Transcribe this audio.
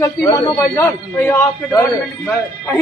गलती मानो भाई साहब, ये आपके डिपार्टमेंट की।